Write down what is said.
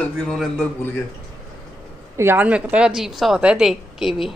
रख दी उन्होंने अंदर, भूल गए। यार मेरे को तो अजीब सा होता है देख के भी।